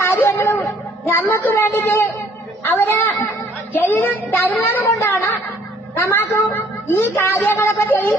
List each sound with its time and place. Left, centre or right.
0.0 s a sound: left
1.0 s music: left
1.5 s a woman's voice: left
4.9 s a woman's voice: left